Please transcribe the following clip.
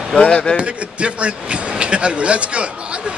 Go ahead, baby. Pick a different category. That's good.